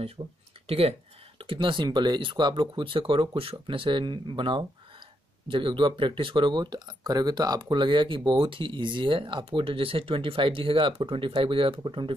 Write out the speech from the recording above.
इसको, ठीक है। तो कितना सिंपल है, इसको आप लोग खुद से करो, कुछ अपने से बनाओ। जब एक दो आप प्रैक्टिस करोगे तो आपको लगेगा कि बहुत ही ईजी है। आपको जैसे 25 दिखेगा, आपको 25 की जगह आपको 20।